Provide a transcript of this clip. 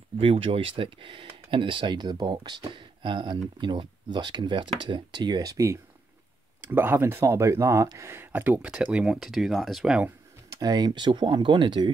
real joystick into the side of the box and, you know, thus convert it to USB. But having thought about that, I don't particularly want to do that as well. So what I'm going to do